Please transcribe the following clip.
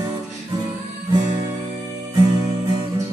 (no speech)